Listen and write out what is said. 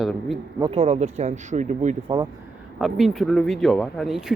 Bir motor alırken şuydu buydu falan. Ha, bin türlü video var. Hani iki